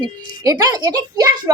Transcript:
এটা এটা কি আসলো?